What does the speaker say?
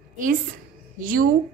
Is U.